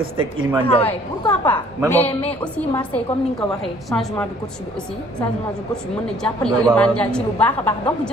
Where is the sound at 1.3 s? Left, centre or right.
Centre.